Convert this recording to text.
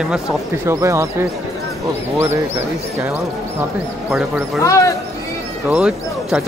Famous softy shop है वहाँ पे, और वो रहे गाइस क्या है वहाँ पे पड़े पड़े पड़े। तो चाचा।